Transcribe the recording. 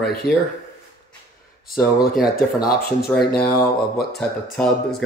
Right here. So we're looking at different options right now of what type of tub is